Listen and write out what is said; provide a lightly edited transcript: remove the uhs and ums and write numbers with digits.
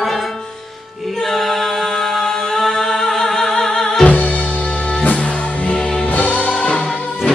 Now.